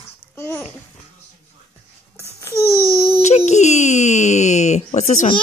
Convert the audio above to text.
Chicky. What's this one?